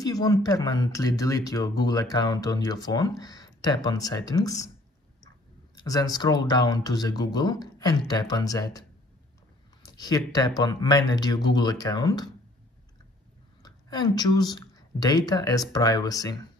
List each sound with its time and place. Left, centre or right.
0.0 s speech: centre
5.9 s speech: centre
9.8 s speech: centre
13.6 s a woman's voice: centre